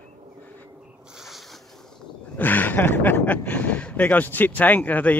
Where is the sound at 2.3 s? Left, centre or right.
Left.